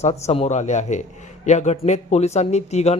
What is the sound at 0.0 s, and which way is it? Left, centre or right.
A man's voice, left.